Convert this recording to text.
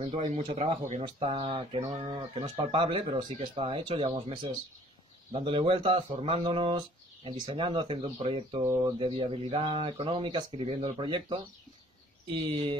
Momento hay mucho trabajo que no es palpable, pero sí que está hecho. Llevamos meses dándole vueltas, formándonos, diseñando, haciendo un proyecto de viabilidad económica, escribiendo el proyecto. Y